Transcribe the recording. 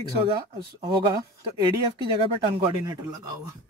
होगा तो ADF की जगह पे टर्न कोऑर्डिनेटर लगा होगा।